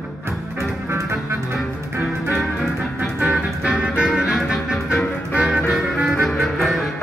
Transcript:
(no speech)